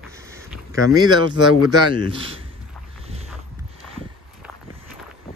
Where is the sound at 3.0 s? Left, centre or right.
Centre.